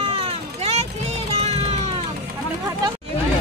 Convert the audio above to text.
Jai Shri Ram.